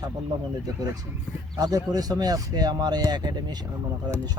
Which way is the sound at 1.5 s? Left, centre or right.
Right.